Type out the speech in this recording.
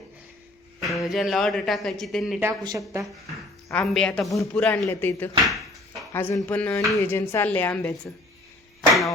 तर ज्यांना ऑर्डर टाकायची त्यांनी टाकू शकता. आंबे आता भरपूर आणले इथं, अजून पण नियोजन चाललंय आंब्याचं. आणावं.